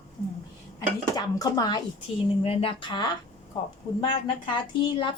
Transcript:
อันนี้จำเข้ามาอีกทีหนึ่งแล้วนะคะ ขอบคุณมากนะคะที่รับ